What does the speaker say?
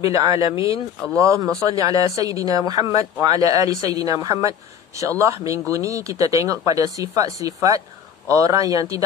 Alamin. Allahumma salli ala Sayyidina Muhammad wa ala ali Sayyidina Muhammad. InsyaAllah minggu ni kita tengok pada sifat-sifat orang yang tidak